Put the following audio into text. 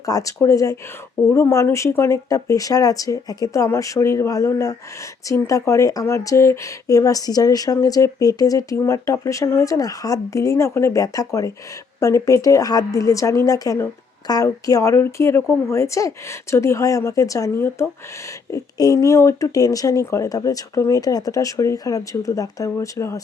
কাজ করে যায়। ওরও মানসিক অনেকটা প্রেশার আছে, একে তো আমার শরীর ভালো না, চিন্তা করে। আমার যে এবার সিজারের সঙ্গে যে পেটে যে টিউমারটা অপারেশন হয়েছে না, হাত দিলেই না ওখানে ব্যথা করে, মানে পেটে হাত দিলে, জানি না কেন। কারোর কি এরকম হয়েছে? যদি হয় আমাকে জানিও তো। এই নিয়ে ও একটু টেনশানই করে। তারপরে ছোটো মেয়েটার এতটা শরীর খারাপ, যেহেতু ডাক্তার বলেছিল।